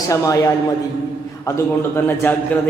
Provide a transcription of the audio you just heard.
ായാൽ മതി. അതുകൊണ്ട് തന്നെ ജാഗ്രത.